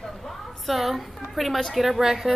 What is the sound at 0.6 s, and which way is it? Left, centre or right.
A woman's voice, centre.